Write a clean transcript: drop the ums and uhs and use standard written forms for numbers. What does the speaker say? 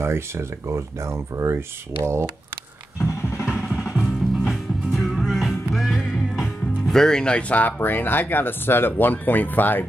Ice as it goes down very slow. Very nice operating. I got it set at 1.5